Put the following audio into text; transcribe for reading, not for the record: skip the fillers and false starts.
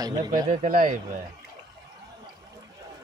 नहीं, पैदल चला।